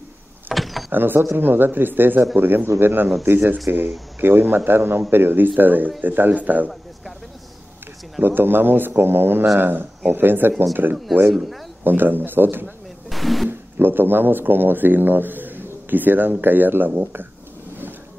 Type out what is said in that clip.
A nosotros nos da tristeza, por ejemplo, ver las noticias que hoy mataron a un periodista de tal estado. Lo tomamos como una ofensa contra el pueblo, contra nosotros. Lo tomamos como si nos quisieran callar la boca.